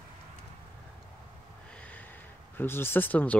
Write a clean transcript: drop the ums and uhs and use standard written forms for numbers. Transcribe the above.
Because the cisterns